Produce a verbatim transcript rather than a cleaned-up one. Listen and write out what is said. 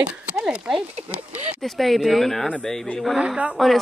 Hello, baby. This baby. Need a banana, baby. On its